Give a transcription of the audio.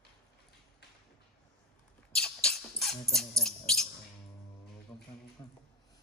Ngeten, ngeten. Oh, gampang, gampang.